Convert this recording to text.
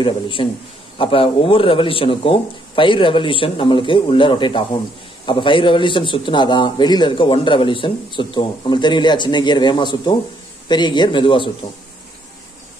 Revolution. அப்ப ஒவ்வொரு ரெவல்யூஷனுக்கும் 5 revolution நம்மளுக்கு உள்ள ரொட்டேட் ஆகும். அப்ப 5 ரெவல்யூஷன் சுத்தினாதான் வெளியில இருக்க 1 ரெவல்யூஷன் சுத்தும். நம்மளுக்கு தெரியும் இல்லையா, சின்ன கியர் வேகமா சுத்தும், பெரிய கியர் மெதுவா சுத்தும்.